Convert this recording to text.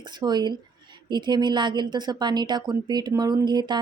होईल. इथे मी लागेल तसं पाणी टाकून पीठ मळून घेत आहे.